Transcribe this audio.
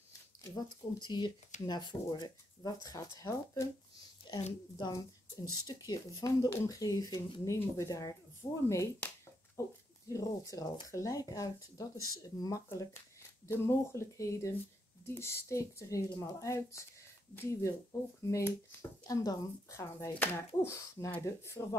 Wat komt hier naar voren? Wat gaat helpen? En dan een stukje van de omgeving nemen we daarvoor mee. Oh, die rolt er al gelijk uit. Dat is makkelijk. De mogelijkheden, die steekt er helemaal uit. Die wil ook mee. En dan gaan wij naar de verwachting.